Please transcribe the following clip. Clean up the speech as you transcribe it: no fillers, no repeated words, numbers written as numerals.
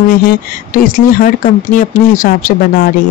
हुए हैं, तो इसलिए हर कंपनी अपने हिसाब से बना रही है।